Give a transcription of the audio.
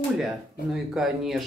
Ну и, конечно,